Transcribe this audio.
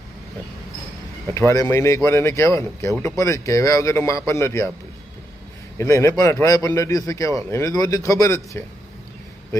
અઠવાડિયે, મહિને એકવાર એને કહેવાનું. કહેવું તો પડે જ, કહેવા વગર તો મા પણ નથી આપવું. એટલે એને પણ અઠવાડિયે 15 દિવસે કહેવાનું. એને તો બધું ખબર જ છે. તો.